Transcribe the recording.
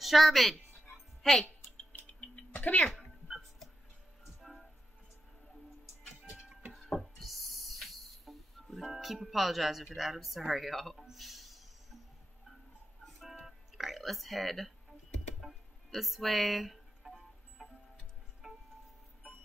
Sherman! Hey! Come here! I'm gonna keep apologizing for that. I'm sorry, y'all. Alright, let's head this way.